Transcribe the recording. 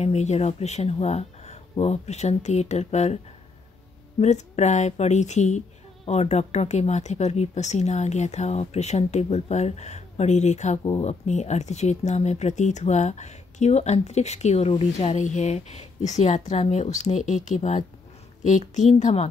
Major operation हुआ। वो operation theatre पर मृत प्राय पड़ी थी और डॉक्टरों के माथे पर भी पसीना आ गया था। ऑपरेशन टेबल पर पड़ी रेखा को अपनी अर्धचेतना में प्रतीत हुआ कि वो अंतरिक्ष की ओर उड़ी जा रही है। इस यात्रा में उसने एक के बाद एक 3 धमाके।